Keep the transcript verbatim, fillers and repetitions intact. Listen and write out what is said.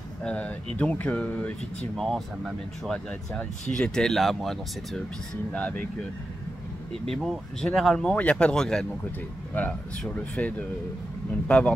Euh, et donc, euh, effectivement, ça m'amène toujours à dire, tiens, si j'étais là, moi, dans cette piscine-là, avec... Euh, et, mais bon, généralement, il n'y a pas de regret de mon côté, voilà, sur le fait de, de ne pas avoir